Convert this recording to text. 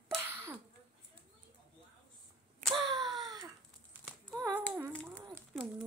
Bah! Bah! Oh my. No.